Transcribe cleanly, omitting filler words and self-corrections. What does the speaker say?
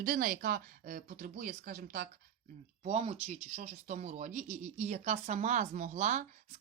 Людина, яка потребує, скажімо так, помочі чи що щось в тому роді, і яка сама змогла.